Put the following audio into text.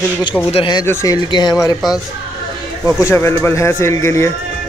भी कुछ कबूतर हैं जो सेल के हैं हमारे पास और कुछ अवेलेबल है सेल के लिए।